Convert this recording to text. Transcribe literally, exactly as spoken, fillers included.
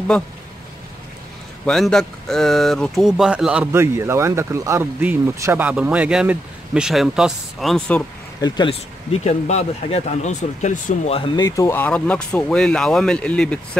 وعندك الرطوبة الأرضية، لو عندك الأرض دي متشابعه بالمية جامد مش هيمتص عنصر الكالسيوم. دي كان بعض الحاجات عن عنصر الكالسيوم واهميته واعراض نقصه والعوامل اللي بتسبب.